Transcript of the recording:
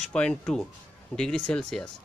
0.2 degree Celsius.